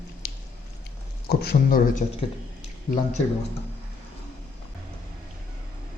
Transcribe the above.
খুব সুন্দর হয়েছে আজকের লাঞ্চের ব্যবস্থা।